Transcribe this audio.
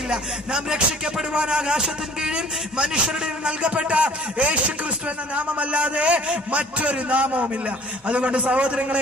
നാം രക്ഷിക്കപ്പെടുവാൻ ആകാശത്തിൻ കീഴിൽ മനുഷ്യരുടെ നൽകപ്പെട്ട യേശു ക്രിസ്തു എന്ന നാമമല്ലാതെ മറ്റൊരു നാമവുമില്ല. അതുകൊണ്ട് സഹോദരങ്ങളെ,